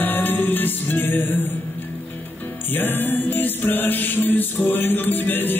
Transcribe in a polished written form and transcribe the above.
Нравились мне. Я не спрашиваю, сколько у тебя.